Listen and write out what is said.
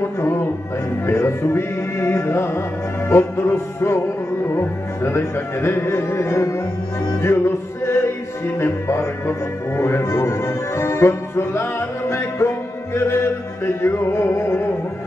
Uno da entera su vida, otro solo se deja querer. Yo lo sé y sin embargo no puedo consolarme con quererte yo.